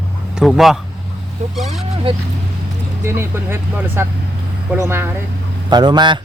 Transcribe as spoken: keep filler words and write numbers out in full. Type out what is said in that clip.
ถูกบ่ ทุกว่าเฮ็ดเดี๋ยวนี้เพิ่นเฮ็ดบริษัทโปโลมาเด้ ปาโลมา.